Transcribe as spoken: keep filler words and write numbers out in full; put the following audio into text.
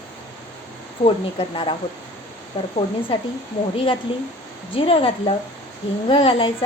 फोडणी करणार आहोत. तर फोडणीसाठी मोहरी घातली, जिरं घातलं, हिंग घालायचं.